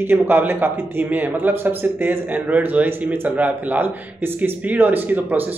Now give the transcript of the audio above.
के मुकाबले काफ़ी धीमे है। मतलब सबसे तेज़ एंड्रॉयड जो है इसी में चल रहा है फिलहाल। इसकी स्पीड और इसकी जो प्रोसेसर।